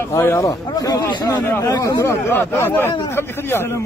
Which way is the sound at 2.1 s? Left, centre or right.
Left.